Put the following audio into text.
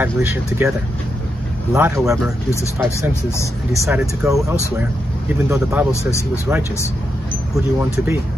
Relationship together. Lot, however, used his five senses and decided to go elsewhere, even though the Bible says he was righteous. Who do you want to be?